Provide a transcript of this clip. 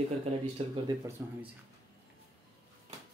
एकअर्कालाई डिस्टर्ब गर्दै पढ्छौँ हामी चाहिँ।